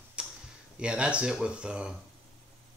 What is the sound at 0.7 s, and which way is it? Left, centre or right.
Speech, centre.